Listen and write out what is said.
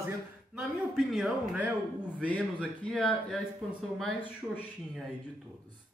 Na minha opinião, né, o Vênus aqui é a expansão mais xoxinha aí de todas.